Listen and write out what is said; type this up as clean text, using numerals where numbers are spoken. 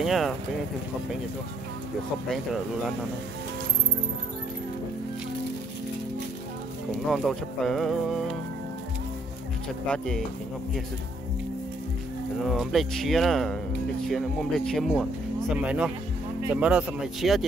Nha, cái này thì khó bánh gì thôi, kiểu khó bánh thì là luôn lan nó cũng non đâu chấp ở chấp lá gì thì nó kia sự nó lấy chia nè, lấy chia nó mua lấy chia mua, สมัยเนาะสมัยเราสมัยเชีย.